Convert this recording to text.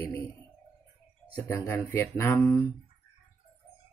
Ini. Sedangkan Vietnam.